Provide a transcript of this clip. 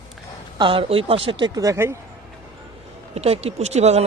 আর ওই পাশেরটা একটু দেখাই, এটা একটি পুষ্টি বাগান।